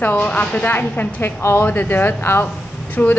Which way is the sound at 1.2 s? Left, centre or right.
Left.